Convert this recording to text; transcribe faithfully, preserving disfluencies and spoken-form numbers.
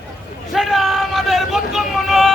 সেটা আমাদের বোধগম্য নয়।